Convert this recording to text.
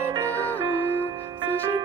顔。そして。